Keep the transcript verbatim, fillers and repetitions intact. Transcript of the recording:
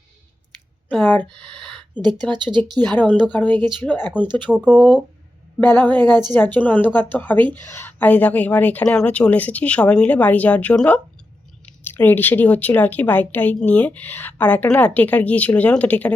আর দেখতে পাচ্ছ যে কী হারে অন্ধকার হয়ে গেছিলো। এখন তো ছোটো বেলা হয়ে গেছে, যার জন্য অন্ধকার তো হবেই। আর এই দেখো, এবার এখানে আমরা চলে এসেছি সবাই মিলে বাড়ি যাওয়ার জন্য রেডি সেডি হচ্ছিলো আর কি বাইকটাই নিয়ে। আর একটা না টেকার গিয়েছিলো জানো তো, টেকারে।